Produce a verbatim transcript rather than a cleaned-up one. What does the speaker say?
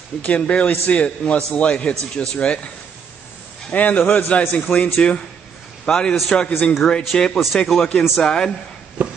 You can barely see it unless the light hits it just right. And the hood's nice and clean too. Body of this truck is in great shape. Let's take a look inside.